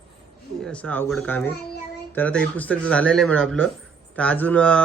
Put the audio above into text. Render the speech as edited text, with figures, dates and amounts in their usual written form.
हे असं अवघड काम आहे. तर आता हे पुस्तक तर झालेलं आहे म्हणा आपलं. तर अजून.